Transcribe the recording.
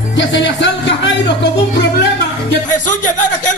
Que se le acerca a Jairo con un problema, que Jesús llegara a aquel.